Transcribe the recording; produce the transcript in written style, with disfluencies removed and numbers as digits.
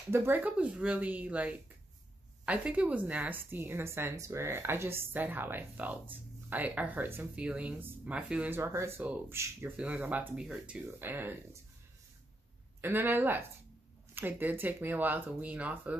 The breakup was really like, I think it was nasty in a sense where I just said how I felt. I hurt some feelings. My feelings were hurt, so your feelings are about to be hurt too. And then I left. It did take me a while to wean off of